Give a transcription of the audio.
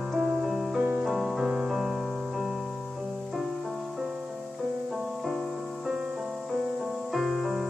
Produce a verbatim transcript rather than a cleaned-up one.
(no speech)